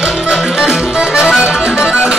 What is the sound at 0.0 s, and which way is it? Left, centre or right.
Music, centre.